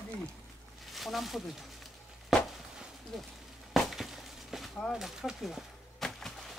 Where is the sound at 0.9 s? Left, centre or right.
Centre.